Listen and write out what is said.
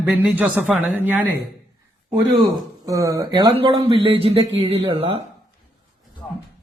ബെന്നി ജോസഫാണ്. ഞാനേ ഒരു എളംകുളം വില്ലേജിന്റെ കീഴിലുള്ള